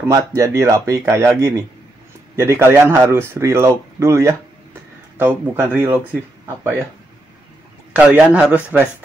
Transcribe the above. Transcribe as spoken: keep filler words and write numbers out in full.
Format jadi rapi kayak gini. Jadi kalian harus relog dulu ya. Atau bukan relog sih, apa ya? Kalian harus restart.